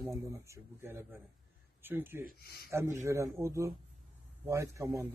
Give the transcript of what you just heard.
Komandana düşür bu qələbənin. Çünki əmr verən odur, Vahid komanda.